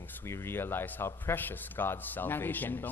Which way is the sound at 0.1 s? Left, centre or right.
Left.